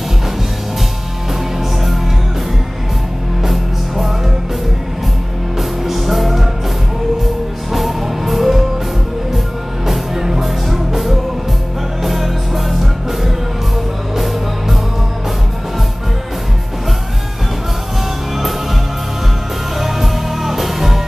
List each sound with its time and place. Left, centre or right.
3.4 s music: centre
5.6 s music: centre
7.7 s music: centre
9.8 s music: centre
14.1 s music: centre
19.8 s music: centre